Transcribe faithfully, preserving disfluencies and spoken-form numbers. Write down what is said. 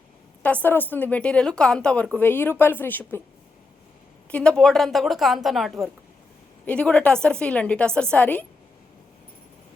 టస్సర్ వస్తుంది మెటీరియల్, కాంతా వర్క్, వెయ్యి రూపాయలు ఫ్రీ షిప్పింగ్. కింద బోర్డర్ అంతా కూడా కాంతా not work. ఇది కూడా టస్సర్ ఫీల్ అండి, టస్సర్ శారీ.